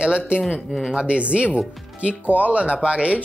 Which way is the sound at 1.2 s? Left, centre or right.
Right.